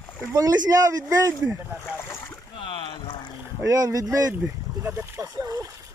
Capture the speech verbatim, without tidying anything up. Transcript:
Banglis nga, bidbid. Ayan, bidbid. Pinagat pa siya oh.